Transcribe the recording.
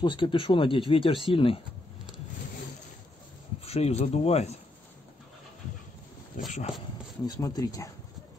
Пришлось капюшон одеть, ветер сильный, в шею задувает. Так что не смотрите.